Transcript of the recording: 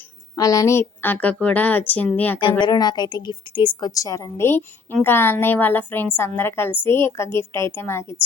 అలానే అక్క కూడా వచ్చింది. అక్క అందరూ నాకైతే గిఫ్ట్ తీసుకొచ్చారండి. ఇంకా అన్నయ్య వాళ్ళ ఫ్రెండ్స్ అందరూ కలిసి ఒక గిఫ్ట్ అయితే మాకు.